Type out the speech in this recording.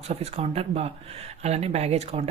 Office counter, అలానే baggage counter.